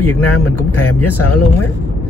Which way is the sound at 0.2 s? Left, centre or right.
Left.